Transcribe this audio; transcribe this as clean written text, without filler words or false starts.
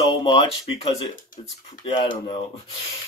much because it's, yeah, I don't know.